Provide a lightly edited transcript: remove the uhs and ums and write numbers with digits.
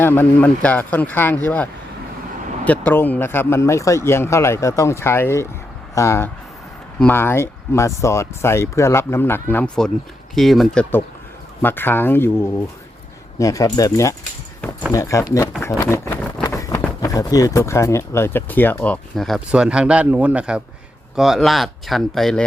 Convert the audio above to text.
มันจะค่อนข้างที่ว่า จะตรงนะครับ มันไม่ค่อยเอียงเท่าไหร่ก็ต้องใช้ ไม้มาสอดใส่เพื่อรับน้ำหนักน้ำฝนที่มันจะตก มาค้างอยู่ เนี่ยครับแบบเนี้ย เนี่ยครับเนี่ยครับเนี่ย นะครับที่ตกค้างเนี่ยเราจะเคลียร์ออกนะครับ ส่วนทางด้านนู้นนะครับ ก็ลาดชันไปแล้ว